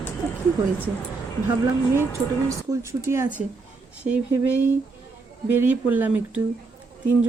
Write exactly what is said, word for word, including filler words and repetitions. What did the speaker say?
তো কী হয়েছে, ভাবলাম মেয়ের ছোটো মেয়ের স্কুল ছুটি আছে, সেই ভেবেই বেরিয়ে পড়লাম একটু। তিনজন।